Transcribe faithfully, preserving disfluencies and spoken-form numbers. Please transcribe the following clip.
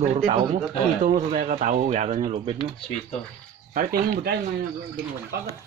Duro tao mo. Ito mo sa ka tao yata niya lubid mo. Sweeto. Kahit yung buday may dumulang pag.